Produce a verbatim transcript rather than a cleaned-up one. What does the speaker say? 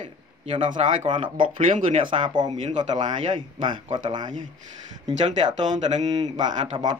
យើងដឹងស្រាប់ហើយ គាត់បុកភ្លាម គឺអ្នកសារព័ត៌មានក៏តឡាយហើយ បាទ គាត់តឡាយហើយ។ អញ្ចឹងតាក់ទងទៅនឹងបាទអត្ថបទ